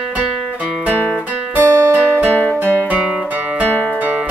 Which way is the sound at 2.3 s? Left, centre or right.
Left.